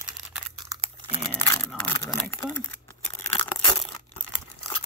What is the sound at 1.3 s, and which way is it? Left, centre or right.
Crumpling, centre.